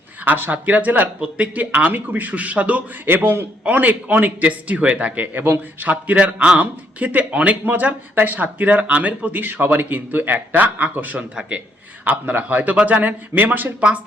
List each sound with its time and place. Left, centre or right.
0.3 s speech: right
3.1 s a man's voice: right
3.6 s speech: right
11.2 s speech: centre
12.0 s speech: right